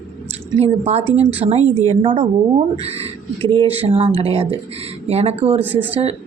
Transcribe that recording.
இது பார்த்தீங்கன்னு சொன்னால் இது என்னோடய ஓன் க்ரியேஷன்லாம் கிடையாது. எனக்கு ஒரு சிஸ்டர்.